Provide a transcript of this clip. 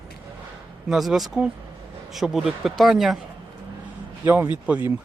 На зв'язку, що будуть питання, я вам відповім.